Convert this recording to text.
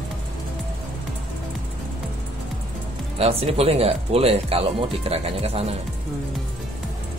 Lewat sini boleh nggak? Boleh, kalau mau digerakkannya ke sana.